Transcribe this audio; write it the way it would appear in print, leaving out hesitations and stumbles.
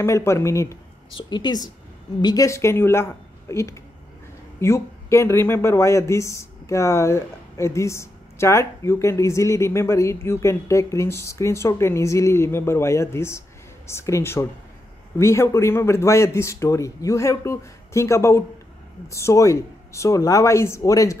Ml per minute. So it is biggest cannula. It you can remember via this chart. You can easily remember it. You can take screenshot and easily remember via this screenshot. We have to remember via this story. You have to think about soil. So lava is orange.